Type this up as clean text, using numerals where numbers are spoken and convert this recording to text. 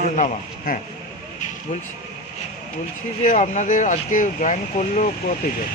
নামা। হ্যাঁ, বলছি যে আপনাদের আজকে জয়েন করলো কতজন?